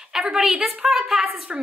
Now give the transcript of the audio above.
Everybody, this product passes for